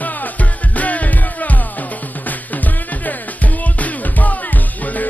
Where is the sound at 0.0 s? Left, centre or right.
Left.